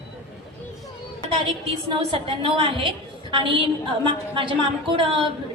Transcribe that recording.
तारीख 30/9/97 आहे आणि माझ्या मामकूड.